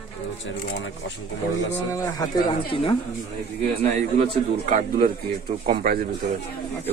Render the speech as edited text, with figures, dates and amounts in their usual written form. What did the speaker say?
হচ্ছে এরকম অনেক অসংখ্য মডেল আছে। হাতের আংটি না? এদিকে না, এগুলো হচ্ছে দুল, কাঠ দুল আর কি, একটু কম প্রাইসের ভিতরে।